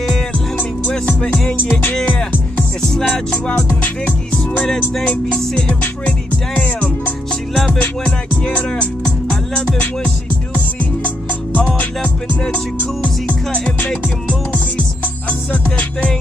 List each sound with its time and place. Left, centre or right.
0.6 s music: left
1.6 s music: left
2.9 s music: centre
5.8 s music: left